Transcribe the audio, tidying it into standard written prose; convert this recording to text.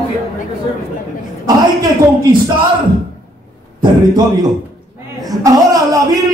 Hay que conquistar territorio. Ahora la Biblia.